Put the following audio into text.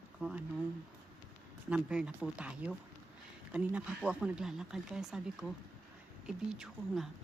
Kung anong number na po tayo. Kanina pa po ako naglalakad kaya sabi ko, i-video ko nga.